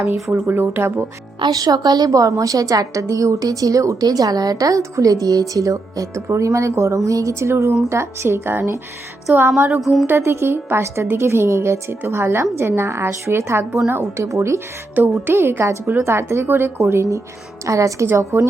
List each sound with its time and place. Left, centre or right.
0.3 s a woman's voice: right
0.5 s speech: right
1.5 s a woman's voice: right
9.3 s speech: right
9.8 s a woman's voice: centre
10.1 s a woman's voice: right
14.9 s speech: right
15.3 s a woman's voice: right
17.7 s a woman's voice: right